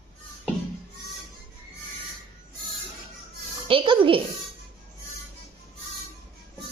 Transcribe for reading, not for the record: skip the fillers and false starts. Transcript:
एकच घे.